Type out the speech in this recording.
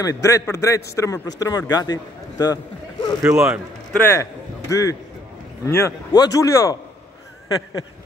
Jemi drejt për drejt, shtrëmër për shtrëmër, gati të fillojmë. 3, 2, 1. Ua Giulio!